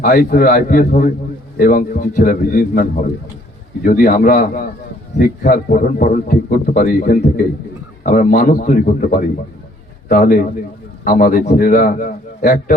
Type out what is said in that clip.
Is হবে, IPS হবে এবং কিছু ছেলে বিজনেসম্যান হবে। যদি আমরা শিক্ষার পঠন পাঠন ঠিক করতে পারি, এখান থেকেই আমরা মানুষ তৈরি করতে পারি, তাহলে আমাদের ছেলেরা একটা।